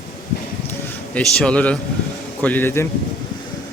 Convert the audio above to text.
Eşyaları koliledim.